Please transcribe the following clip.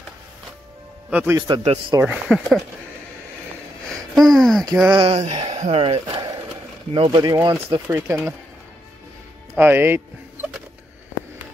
At least at this store. Oh, God. Alright. Nobody wants the freaking i8.